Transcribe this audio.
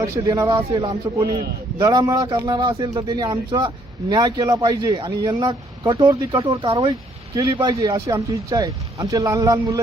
लक्ष देणारा असेल, आमचं कोणी दळामळा करणारा असेल तर त्यांनी आमचा न्याय केला पाहिजे आणि यांना कठोर ती कठोर कारवाई केली पाहिजे अशी आमची इच्छा आहे. आमचे लहान लहान मुलं.